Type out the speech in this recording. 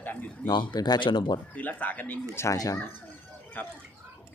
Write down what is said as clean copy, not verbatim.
เนาะเป็นแพทย์ชนบท คือรักษากันเองอยู่ ใช่ใช่ ครับ